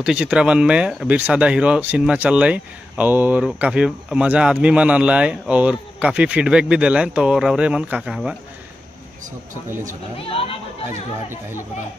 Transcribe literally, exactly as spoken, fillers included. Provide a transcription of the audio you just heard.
चित्रावन में बिरसा दा hero cinema चल रही और काफ़ी मज़ा आदमी मन आन है और काफ़ी फीडबैक भी दिला है, तो रौरे मन का कहवा। सबसे पहले जोहार। आज गुवाहाटी काहिलीपारा।